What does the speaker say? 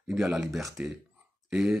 Il y a la liberté. Et